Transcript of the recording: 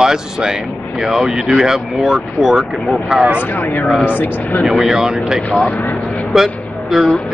Flies the same. You know, you do have more torque and more power, Sky Arrow 600. You know, when you're on your takeoff, but there